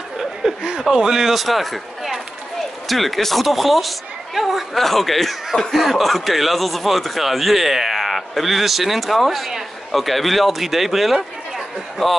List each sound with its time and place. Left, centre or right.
0.2 s chuckle: centre
0.6 s speech: centre